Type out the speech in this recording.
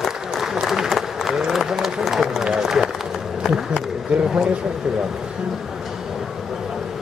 Qué reflejo.